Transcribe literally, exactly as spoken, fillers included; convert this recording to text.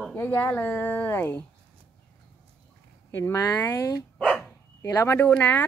เยอะแยะเลย เห็นไหม เดี๋ยวเรามาดูนะ